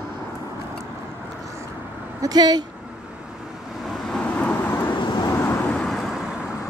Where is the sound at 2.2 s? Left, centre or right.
Right.